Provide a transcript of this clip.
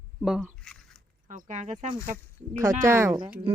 บ่ ข้าวกลางก็ซ้ำกับ ข้าวเจ้า